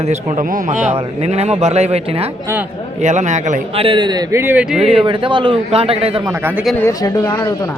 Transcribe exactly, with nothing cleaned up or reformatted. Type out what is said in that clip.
తీసుకుంటాము, మాకు కావాలి. నిన్ననేమో బర్రెలు పెట్టినా, ఇలా మేకలై. అరే అరే అరే, వీడియో పెట్టి. వీడియో పెడితే వాళ్ళు కాంటాక్ట్ అవుతారు మనకు. అందుకే నీ దగ్గర షెడ్ కానీ అడుగుతున్నా.